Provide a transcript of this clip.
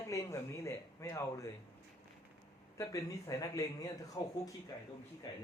นักเลงแบบนี้แหละ ไม่เอาเลย ถ้าเป็นนิสัยนักเลงเนี่ยจะเข้าคุกขี้ไก่ดมขี้ไก่